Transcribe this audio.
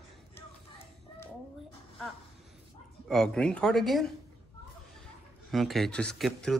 All the way up. Oh, green card again? Okay, just skip through.